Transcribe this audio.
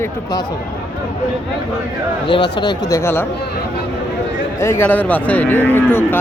একটু প্লাস হবে। যে বাচ্চাটা একটু দেখালাম, এই গ্যালাবের বাচ্চা এটি একটু।